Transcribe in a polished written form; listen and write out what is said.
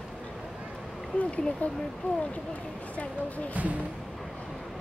¿Cómo que no come el poncho? Porque saca un.